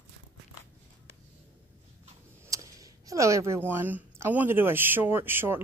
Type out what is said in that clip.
Hello everyone. I wanted to do a short, short